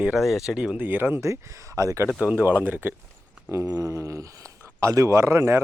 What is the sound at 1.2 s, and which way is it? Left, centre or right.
Speech, right.